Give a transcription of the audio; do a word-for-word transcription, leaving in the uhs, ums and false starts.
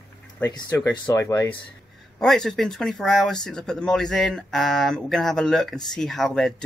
They can still go sideways. Alright, so it's been twenty-four hours since I put the mollies in. Um, we're gonna have a look and see how they're doing.